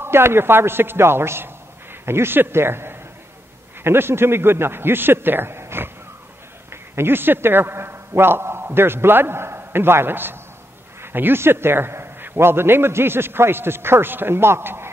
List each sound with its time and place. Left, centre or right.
0.0 s a man's voice: right